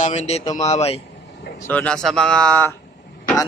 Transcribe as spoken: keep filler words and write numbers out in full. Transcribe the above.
Namin dito mga bay. So nasa mga